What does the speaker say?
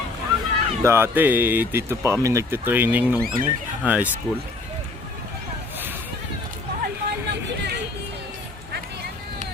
Dati, dito pa kami nagte-training nung ano, high school.